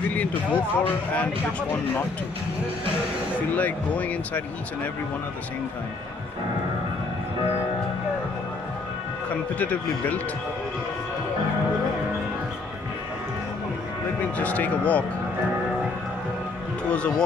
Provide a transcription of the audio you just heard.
Pavilion to go for and which one not to. I feel like going inside each and every one at the same time. Competitively built. Let me just take a walk towards the